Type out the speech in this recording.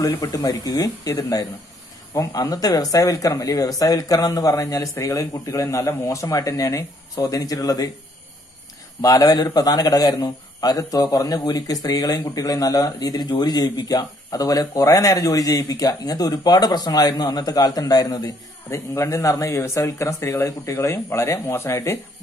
ഉള്ളിൽപ്പെട്ട് മരിക്കുകയും ചെയ്തിട്ടുണ്ടായിരുന്നു. അപ്പം അന്നത്തെ വ്യവസായവൽക്കരണം അല്ലെങ്കിൽ വ്യവസായവൽക്കരണം എന്ന് പറഞ്ഞു കഴിഞ്ഞാൽ സ്ത്രീകളെയും കുട്ടികളെയും നല്ല മോശമായിട്ട് തന്നെയാണ് സ്വാധീനിച്ചിട്ടുള്ളത്. ബാലവേല ഒരു പ്രധാന ഘടകമായിരുന്നു. വളരെ കുറഞ്ഞ കൂലിക്ക് സ്ത്രീകളെയും കുട്ടികളെയും നല്ല രീതിയിൽ ജോലി ചെയ്യിപ്പിക്കുക, അതുപോലെ കുറെ നേരം ജോലി ചെയ്യിപ്പിക്കുക, ഇങ്ങനത്തെ ഒരുപാട് പ്രശ്നങ്ങളായിരുന്നു അന്നത്തെ കാലത്ത് ഉണ്ടായിരുന്നത്. അത് ഇംഗ്ലണ്ടിൽ നടന്ന വ്യവസായവൽക്കരണം സ്ത്രീകളെയും കുട്ടികളെയും വളരെ മോശമായിട്ട്.